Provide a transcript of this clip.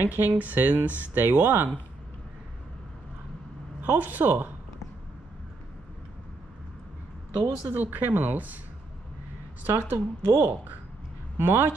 Drinking since day one. Hope so. Those little criminals start to walk much.